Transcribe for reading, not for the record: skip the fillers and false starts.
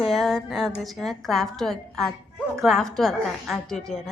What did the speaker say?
ചെയ്യാൻ ഉദ്ദേശിക്കുന്നത് craft work ആക്ടിവിറ്റിയാണ്.